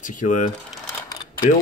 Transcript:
Particular build.